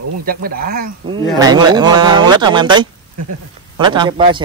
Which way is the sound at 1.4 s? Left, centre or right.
Centre.